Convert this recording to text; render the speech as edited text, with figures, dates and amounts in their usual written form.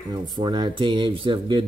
419, have yourself a good